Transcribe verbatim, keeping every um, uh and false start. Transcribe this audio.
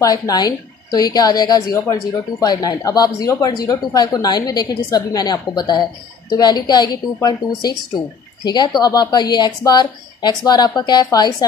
five nine, तो ये क्या आ जाएगा zero point zero two five nine। अब आप zero point zero two five को नाइन में देखें, जिस अभी मैंने आपको बताया, तो वैल्यू क्या आएगी two point two six two, ठीक है। तो अब आपका ये एक्स बार, एक्स बार आपका क्या है फाइव।